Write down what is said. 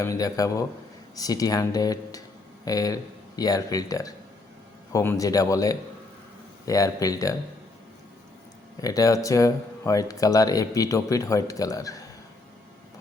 আমি দেখাবো সিটি 100 এর air filter, foam যেটা বলে এয়ার ফিল্টার। এটা হচ্ছে হোয়াইট কালার, এপিট ওপিট হোয়াইট কালার।